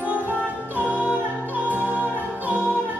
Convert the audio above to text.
Ancora, ancora, ancora.